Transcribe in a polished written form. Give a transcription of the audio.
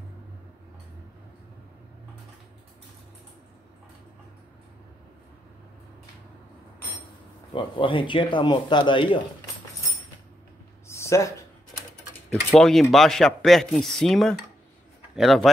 A correntinha tá montada aí, ó. Certo? Eu folgo embaixo e aperto em cima. Ela vai.